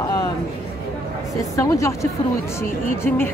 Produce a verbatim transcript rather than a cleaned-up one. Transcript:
Seção de hortifruti e de mercado.